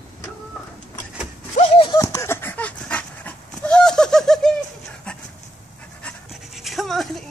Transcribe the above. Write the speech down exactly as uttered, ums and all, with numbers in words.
Come on. Come on.